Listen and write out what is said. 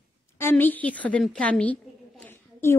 Amek i texdem Kami i